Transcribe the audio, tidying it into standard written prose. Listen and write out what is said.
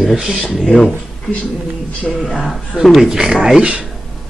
Sneeuw. ChristenUnie, CDA. Het is een beetje grijs.